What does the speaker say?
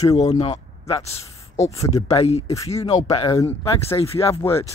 True or not, that's up for debate. If you know better, and like I say, if you have worked